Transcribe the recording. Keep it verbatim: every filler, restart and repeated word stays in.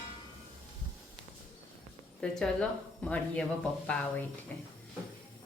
તો ચલો મળીએ હવે પપ્પા આવે એટલે.